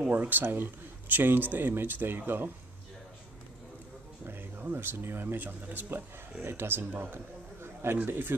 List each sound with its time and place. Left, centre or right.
0.1 s speech: right
4.3 s speech: right
6.4 s speech: right
7.6 s a sound: right
8.1 s speech: right